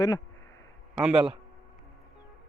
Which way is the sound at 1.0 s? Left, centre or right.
Centre.